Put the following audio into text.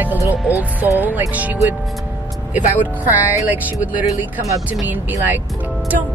Like a little old soul. Like she would, if I would cry, like she would literally come up to me and be like, don't